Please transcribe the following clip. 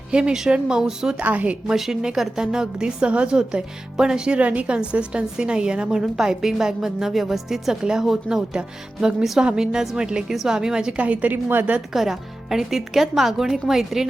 हे मिश्रण मऊसूत आहे, मशीनने करताना अगदी सहज होतंय, पण अशी रनी कन्सिस्टन्सी नाही आहे ना, म्हणून पायपिंग बॅगमधनं व्यवस्थित चकल्या होत नव्हत्या. मग मी स्वामींनाच म्हटले की स्वामी, माझी काहीतरी मदत करा. आणि तितक्यात मागून एक मैत्रीण.